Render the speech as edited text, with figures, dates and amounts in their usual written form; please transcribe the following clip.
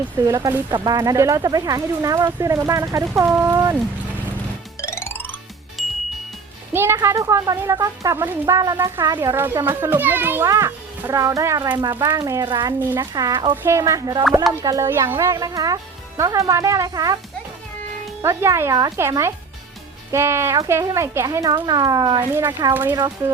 บซื้อแล้วก็รีบกลับบ้านนะ เดี๋ยวเราจะไปถ่ายให้ดูนะว่าเราซื้ออะไรมาบ้างนะคะ ทุกคน นี่นะคะ ทุกคนตอนนี้เราก็กลับมาถึงบ้านแล้วนะคะ เดี๋ยวเราจะมาสรุปให้ดูว่า เราได้อะไรมาบ้างในร้านนี้นะคะ โอเคมาเดี๋ยวเรามาเริ่มกันเลยอย่างแรกนะคะ น้องธันวาได้อะไรครับ รถใหญ่เหรอแกะไหม แกะโอเคพี่ใหม่แกะให้น้องหน่อยนี่นะคะ วันนี้เราซื้อ